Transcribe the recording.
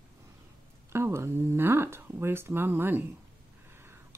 I will not waste my money.